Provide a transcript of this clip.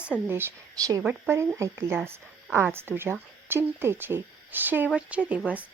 संदेश शेवटपर्यंत ऐकल्यास आज तुझ्या चिंतेचे शेवटचे दिवस.